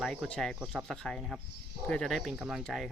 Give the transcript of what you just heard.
ไลค์กดแชร์กด Subscribe นะครับ เพื่อจะได้เป็นกำลังใจ